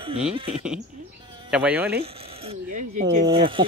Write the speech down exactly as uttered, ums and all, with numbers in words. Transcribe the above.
Chào vậy mới đi.